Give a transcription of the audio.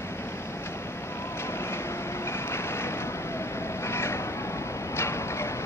(no speech)